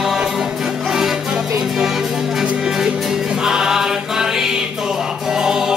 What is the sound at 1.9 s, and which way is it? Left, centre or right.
Music, centre.